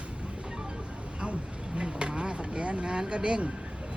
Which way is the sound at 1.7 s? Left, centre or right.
Right.